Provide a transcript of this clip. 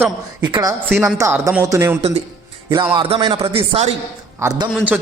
ఇక్కడ సీన్ అంతా అర్థమవుతూనే ఉంటుంది. ఇలా అర్థమైన ప్రతిసారి అర్థం నుంచి.